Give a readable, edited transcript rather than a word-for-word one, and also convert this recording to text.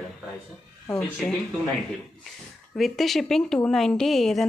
Price. Shipping ₹290. With shipping 290 ఏదైనా.